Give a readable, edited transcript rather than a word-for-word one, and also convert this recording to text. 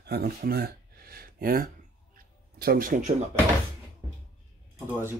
Hang on from there. Yeah. So I'm just going to trim that bit off. Otherwise you'll